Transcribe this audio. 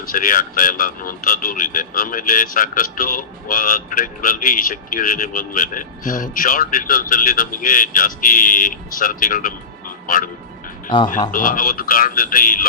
ಸರಿ ಆಗ್ತಾ ಇಲ್ಲ ಅನ್ನುವಂತ ದೂರು ಇದೆ. ಆಮೇಲೆ ಸಾಕಷ್ಟು ಕಡೆಗಳಲ್ಲಿ ಈ ಶಕ್ತಿ ಯೋಜನೆ ಬಂದ್ಮೇಲೆ ಶಾರ್ಟ್ ಡಿಸ್ಟೆನ್ಸ್ ಅಲ್ಲಿ ನಮಗೆ ಜಾಸ್ತಿ ಸರತಿಗಳನ್ನ ಮಾಡಬೇಕು. ಆ ಒಂದು ಕಾರಣದಿಂದ ಈ.